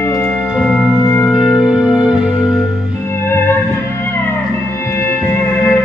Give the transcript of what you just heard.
(no speech)